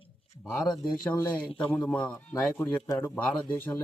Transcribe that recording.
భారతదేశంలో ఇంతకుముందు మా నాయకుడు చెప్పాడు, భారతదేశంలో.